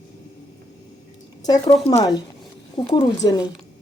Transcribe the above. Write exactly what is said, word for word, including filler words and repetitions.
Це крохмаль кукурудзяний.